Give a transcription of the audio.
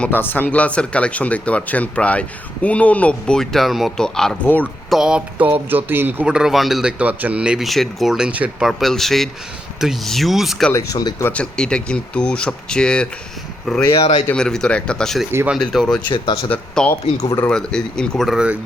মতো। আর সানগ্লাসের কালেকশন দেখতে পাচ্ছেন প্রায় 89টার মতো। আর volt top top যত ইনকুবেটর বান্ডেল দেখতে পাচ্ছেন, navy shade, golden shade, purple shade, তো হিউজ কালেকশন দেখতে পাচ্ছেন। এটা কিন্তু সবচেয়ে রেয়ার আইটেমের ভিতরে একটা। তার সাথে এই বান্ডেলটাও রয়েছে, তার সাথে টপ ইনকুবেটর।